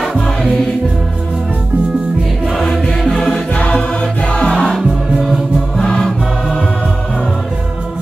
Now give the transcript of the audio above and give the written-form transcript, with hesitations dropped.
Kwa inu. Inu ndinu Chauta, Mulungu wa moyo.